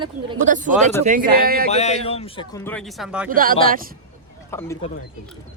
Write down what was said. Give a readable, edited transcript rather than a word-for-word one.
Bu da Sude, çok güzel. Bayağı iyi olmuş ya. Kundura giysen daha kötü. Bu da Adar. Tam bir kadın ayakkabısı.